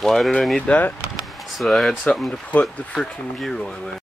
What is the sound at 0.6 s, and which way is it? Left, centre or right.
Speech, left.